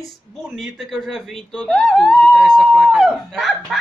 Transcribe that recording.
Bonita que eu já vi em todo o YouTube, tá? Essa placa aí, tá?